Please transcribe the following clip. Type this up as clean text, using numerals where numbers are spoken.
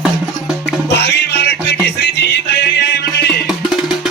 भावी महाराष्ट्र केसरीची ही तयारी आहे मंडळी.